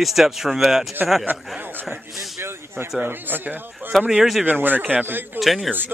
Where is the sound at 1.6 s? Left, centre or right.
Right.